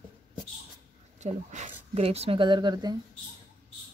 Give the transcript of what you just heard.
चलो ग्रेप्स में कलर करते हैं।